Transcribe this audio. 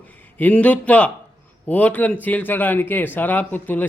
హిందుత్వ ఓట్లను చీల్చడానికే సరాపు.